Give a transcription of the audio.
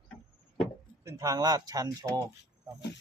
ขึ้นทางลาดชันโชว์ครับ